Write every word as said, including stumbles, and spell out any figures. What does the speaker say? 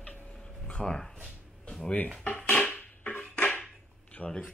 Car. Away. Garlic.